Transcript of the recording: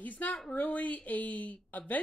He's not really a